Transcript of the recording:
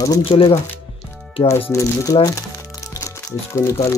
मालूम चलेगा क्या इसमें निकला है। इसको निकालने।